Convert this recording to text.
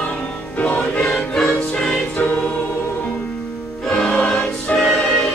我愿跟随主，跟随。